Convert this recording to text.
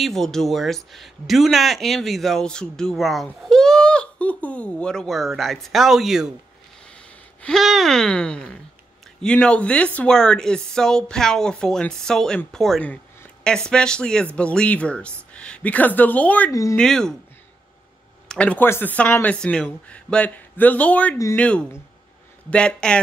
Evildoers. Do not envy those who do wrong. Woo, what a word, I tell you. You know, this word is so powerful and so important, especially as believers, because the Lord knew, and of course the psalmist knew, but the Lord knew that as